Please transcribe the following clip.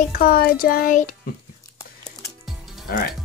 Cards, right? All right.